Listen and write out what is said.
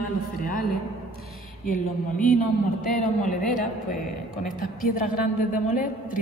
Los cereales, y en los molinos, morteros, molederas, pues con estas piedras grandes de moler